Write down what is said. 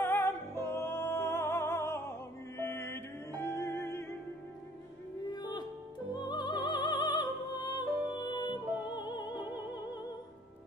Ma mi. Io t'amo.